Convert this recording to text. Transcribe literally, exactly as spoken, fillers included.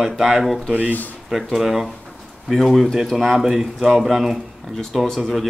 Aj Taiwo, ktorý, pre ktorého vyhovujú tieto nábehy za obranu, takže z toho sa zrodil.